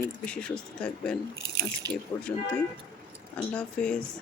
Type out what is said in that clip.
বেশি সুস্থ থাকবেন। আজকে এ পর্যন্তই। আল্লাহ হাফেজ।